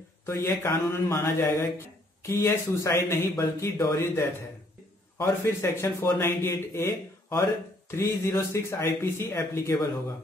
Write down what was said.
तो यह कानूनन माना जाएगा कि यह सुसाइड नहीं बल्कि डॉरी डेथ है और फिर सेक्शन 498A और 306 IPC applicable होगा।